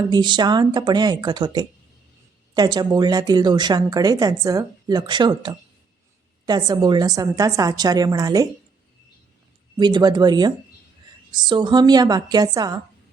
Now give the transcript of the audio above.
अगदी शांतपणे ऐकत होते. त्याच्या बोलण्यातील दोषांकडे त्यांचं लक्ष होतं. त्याचं बोलणं संपताच आचार्य म्हणाले, विद्वद्वर्य, सोहम या वाक्याचा